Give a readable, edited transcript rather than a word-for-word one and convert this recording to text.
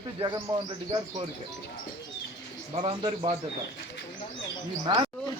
జగన్మోహన్ రెడ్డి గారి కోరిక, మనందరి బాధ్యత. ఈ.